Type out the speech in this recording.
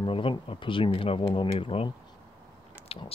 Relevant. I presume you can have one on either arm.